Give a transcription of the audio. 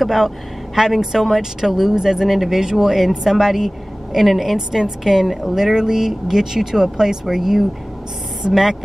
About having so much to lose as an individual, and somebody in an instance can literally get you to a place where you smack.